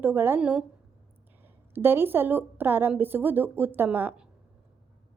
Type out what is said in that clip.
ಬೂಟುಗಳನ್ನು ಧರಿಸಲು ಪ್ರಾರಂಭಿಸುವುದು ಉತ್ತಮ.